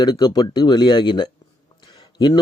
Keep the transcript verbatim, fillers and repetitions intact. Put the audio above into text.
எடுக்கப்பட்டு வெளியாகின. இன்னும்.